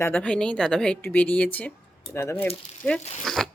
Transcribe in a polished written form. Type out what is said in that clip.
দাদাভাই নেই, দাদাভাই একটু বেরিয়েছে। দাদাভাইকে।